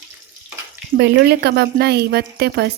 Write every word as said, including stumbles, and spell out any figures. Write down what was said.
ಬೆಳ್ಳುಳ್ಳಿ ಕಬಾಬ್ನ ಇವತ್ತೇ ಫಸ್ಟ್.